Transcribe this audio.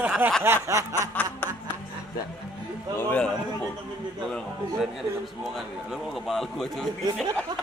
Gue bilang sama keren kan hitam semua kan gitu. Lu mau kepala gue coba.